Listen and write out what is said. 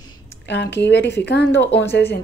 Aquí verificando 11